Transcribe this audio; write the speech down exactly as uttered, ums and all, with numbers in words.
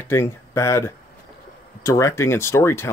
Acting, bad directing and storytelling.